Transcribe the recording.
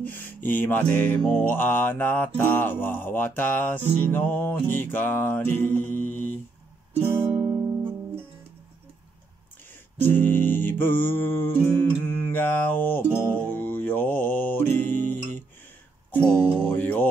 今でもあなたは私の光。自分が思うより恋。